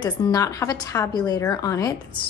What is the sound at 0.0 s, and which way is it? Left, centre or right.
A woman's voice, centre.